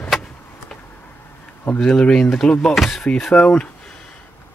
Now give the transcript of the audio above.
Auxiliary in the glove box for your phone.